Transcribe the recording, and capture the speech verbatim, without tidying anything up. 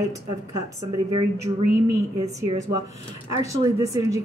Of Cups. Somebody very dreamy is here as well. Actually, this energy